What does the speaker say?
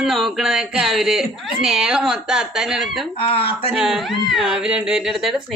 നോക്കണതൊക്കെ അവര് സ്നേഹം മൊത്തം അത്താനടുത്തും അവര് രണ്ടുപേരുടെ അടുത്താണ്.